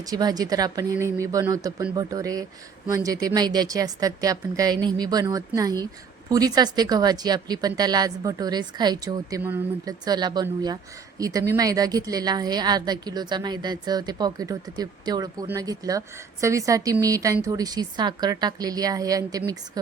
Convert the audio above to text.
भाजी तर आपण हे नेहमी बनवतो, पण भटोरे म्हणजे ते मैद्याचे असतात, ते आपण काही नेहमी बनवत नाही. पुरीच असते गव्हाची आपली, पण त्याला आज भटोरेच खायचे होते म्हणून म्हटलं चला बनवूया. इथं मी मैदा घेतलेला आहे, अर्धा किलोचा मैद्याचं ते पॉकेट होतं ते तेवढं पूर्ण घेतलं. चवीसाठी मीठ आणि थोडीशी साखर टाकलेली आहे आणि ते मिक्स.